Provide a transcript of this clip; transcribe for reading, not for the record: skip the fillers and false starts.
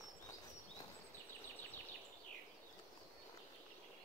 (no speech)